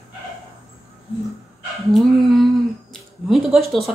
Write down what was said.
Muito gostoso. Só